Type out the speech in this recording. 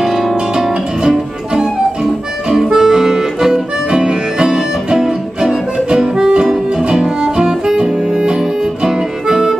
(no speech)